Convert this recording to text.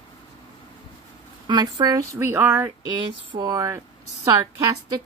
My first VR is for Sarcastic.